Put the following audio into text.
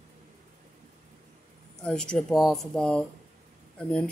I strip off about an inch.